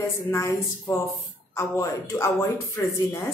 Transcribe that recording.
Is nice for avoid frizziness.